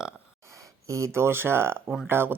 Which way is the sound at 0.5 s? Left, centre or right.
Right.